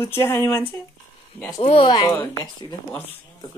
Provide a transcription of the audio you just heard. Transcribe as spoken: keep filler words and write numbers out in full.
चिया खाने मान्छे। ओ, हामी- ग्यास्ट्रिकले मर्छ।